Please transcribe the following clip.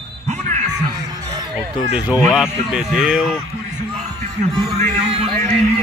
Autorizou o árbitro, Bedeu.